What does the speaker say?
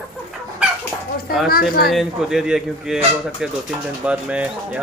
आज से मैंने इनको दे दिया क्योंकि हो सकता है 2-3 दिन बाद मैं यहाँ।